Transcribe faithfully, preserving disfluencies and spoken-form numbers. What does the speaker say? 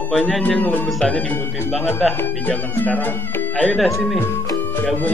Pokoknya yang lulusannya dibutuhin banget dah di zaman sekarang. Ayo dah sini, gabung.